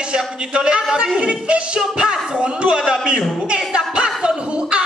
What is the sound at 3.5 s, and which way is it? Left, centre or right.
Music, right.